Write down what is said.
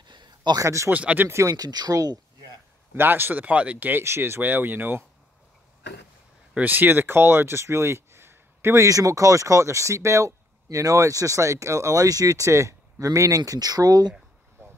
Oh, I didn't feel in control. Yeah. That's what the part that gets you as well, you know. Whereas here the collar just really, people who use remote collars call it their seatbelt. You know, it's just like, it allows you to remain in control. Yeah.